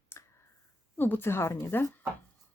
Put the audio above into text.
Ну, буцегарні, да?